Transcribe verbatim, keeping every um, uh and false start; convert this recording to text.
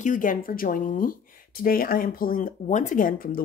Thank you again for joining me. Today I am pulling once again from the